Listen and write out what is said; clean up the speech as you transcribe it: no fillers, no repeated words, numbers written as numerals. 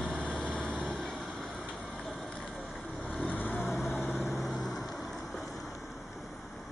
(no speech)